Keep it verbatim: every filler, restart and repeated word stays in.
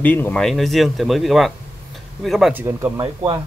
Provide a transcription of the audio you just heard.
Pin của máy nói riêng thì mới vị các bạn. Quý vị các bạn chỉ cần cầm máy qua.